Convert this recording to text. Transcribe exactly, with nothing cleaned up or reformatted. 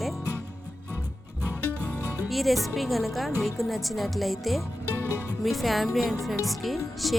ఈ రెసిపీ కనుక మీకు నచ్చినట్లయితే మీ ఫ్యామిలీ అండ్ ఫ్రెండ్స్కి షేర్.